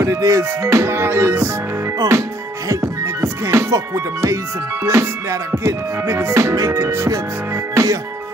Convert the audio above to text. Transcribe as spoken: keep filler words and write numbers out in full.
It is, you liars. Uh, hate niggas can't fuck with amazing bliss that I get. Niggas are making chips. Yeah.